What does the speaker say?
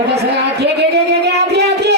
घे घे घे घे घे, आत घे, आत घे.